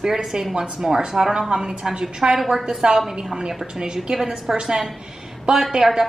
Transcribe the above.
Spirit is saying once more. So I don't know how many times you've tried to work this out, maybe how many opportunities you've given this person, but they are definitely